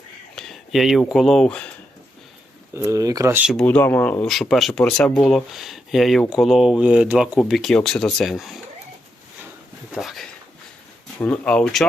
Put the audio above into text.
Я її вколов, якраз ще був вдома, що перше порося було, я її вколов 2 кубики окситоцину. Так. А вчора.